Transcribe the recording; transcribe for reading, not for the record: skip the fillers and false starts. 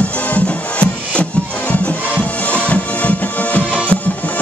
(no speech)